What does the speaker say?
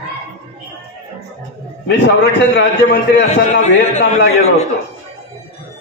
मी संरक्षण राज्यमंत्री असताना व्हिएतनामला गेलो होतो.